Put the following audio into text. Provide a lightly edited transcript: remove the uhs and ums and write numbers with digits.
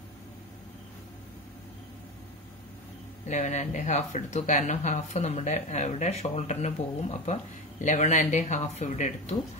11.5 എടുത്തു, കാരണം ഹാഫ് നമ്മുടെ ഇവിടെ ഷോൾഡറിന് പോകും. അപ്പോൾ 11.5 ഇവിടെ എടുത്തു.